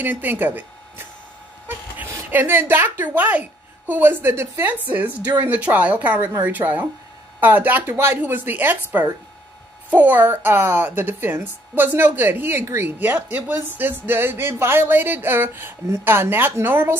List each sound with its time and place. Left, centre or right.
0.0 s speech: right